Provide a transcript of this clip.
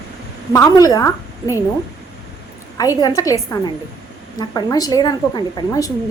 మామూలుగా నేను 5 గంటలకు లేస్తానండి. నాకు పని మనిషి లేదనుకోకండి, పని మనిషి ఉంది.